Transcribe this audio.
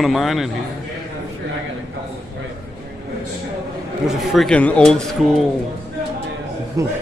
Of mine in here. There's a freaking old school.